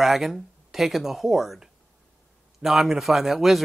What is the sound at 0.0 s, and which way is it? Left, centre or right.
Speech, centre.